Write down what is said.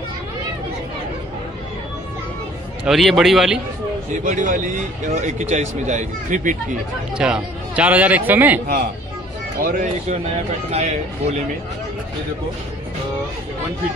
और ये बड़ी वाली? ये बड़ी वाली 2140 में जाएगी, 3 फीट की। अच्छा, 4100 में? हाँ, और एक नया पैटर्न आया है भोले में, ये देखो, 1 फीट।